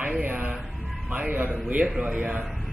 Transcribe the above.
Máy đường huyết rồi.